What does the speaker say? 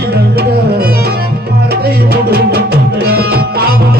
लंगड मारतय उडून.